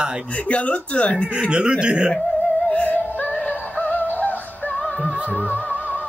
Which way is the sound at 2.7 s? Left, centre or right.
Left.